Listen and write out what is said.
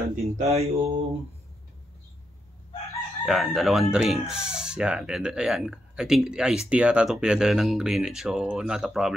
Meron din tayong yan, dalawang drinks. Yan, ayan. I think iced tea yata ito pinadala ng Greenwich. So, not a problem.